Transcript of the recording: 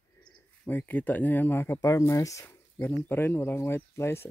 Makikita nyo yan mga ka-farmers. Ganun pa rin, walang white flies.